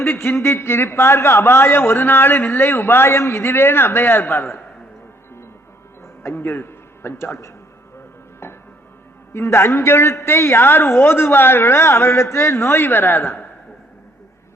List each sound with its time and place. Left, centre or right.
0.0 s a man's voice: left
3.1 s a man's voice: left
6.2 s a man's voice: left
9.3 s a man's voice: left